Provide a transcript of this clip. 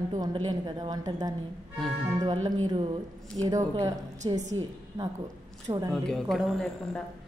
అంటూ ఉండలేను కదా ఒంటరి దాన్ని. అందువల్ల మీరు ఏదో ఒక చేసి నాకు చూడండి, గొడవ లేకుండా.